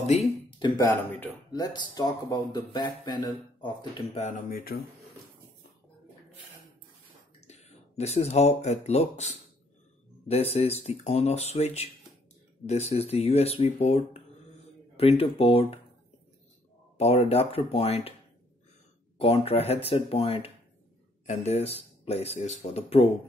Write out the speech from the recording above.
The tympanometer. Let's talk about the back panel of the tympanometer. This is how it looks. This is the on-off switch. This is the USB port, printer port, power adapter point, contra headset point, and this place is for the probe.